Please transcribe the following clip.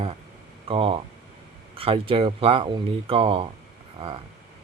ก็ ใครเจอพระองค์นี้ก็